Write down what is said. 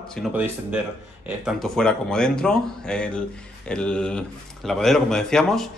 Si no podéis tender tanto fuera como dentro, el lavadero, como decíamos.